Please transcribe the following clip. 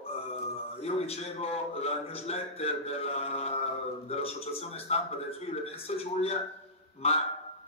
Io ricevo la newsletter dell'Associazione Stampa del Friuli Venezia Giulia, ma